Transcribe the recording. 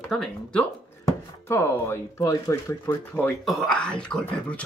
Poi, oh, alcol per bruciare.